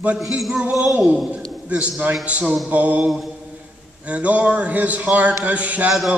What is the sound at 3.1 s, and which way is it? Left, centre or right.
Speech, centre.